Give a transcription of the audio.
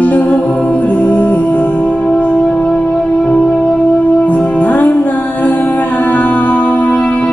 Notice when I'm not around.